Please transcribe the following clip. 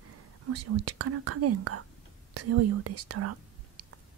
もしお力加減が強いようでしたら。